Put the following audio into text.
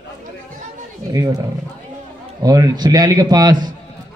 और सुलियाली के पास।